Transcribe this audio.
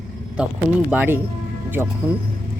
তখনই বাড়ে যখন।